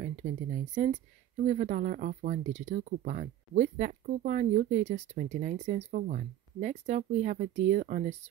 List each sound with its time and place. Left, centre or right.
0.0 s speech: right